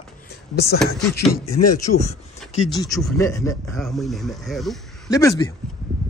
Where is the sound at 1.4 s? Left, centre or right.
Left.